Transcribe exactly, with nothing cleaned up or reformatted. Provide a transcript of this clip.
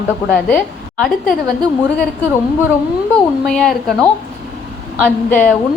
கூடாது. அடுத்தது வந்து முருகருக்கு ரொம்ப ரொம்ப உண்மையாக இருக்கணும். அந்த உண்மை.